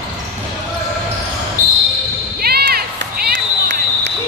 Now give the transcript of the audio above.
Yes! And one!